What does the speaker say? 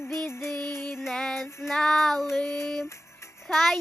Біди не знали. Хай.